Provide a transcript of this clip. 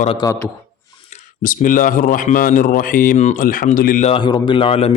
വബറകാതുഹു. ബിസ്മില്ലാഹിർ റഹ്മാനിർ റഹീം. അൽഹംദുലില്ലാഹി റബ്ബിൽ ആലമീൻ.